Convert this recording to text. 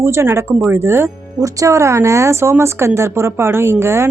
பூஜை நடக்கும் பொழுது உற்சவரான சோமஸ்கந்தர் புறப்பாடும் இங்கே